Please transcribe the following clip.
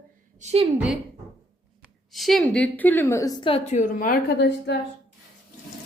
Şimdi tülümü ıslatıyorum arkadaşlar.